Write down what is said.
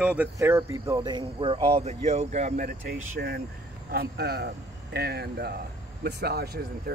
The therapy building where all the yoga, meditation, and massages and therapy.